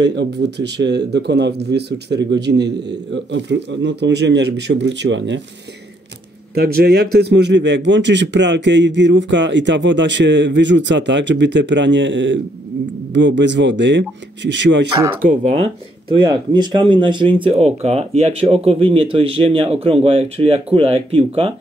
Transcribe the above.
Obwód się dokona w 24 godziny, no tą ziemię, żeby się obróciła, nie? Także jak to jest możliwe? Jak włączysz pralkę i wirówka i ta woda się wyrzuca tak, żeby te pranie było bez wody, siła środkowa, to jak? Mieszkamy na źrenicy oka i jak się oko wyjmie, to jest ziemia okrągła, czyli jak kula, jak piłka.